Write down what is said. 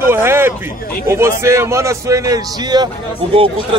Do rap, ou você emana sua energia, o Goku.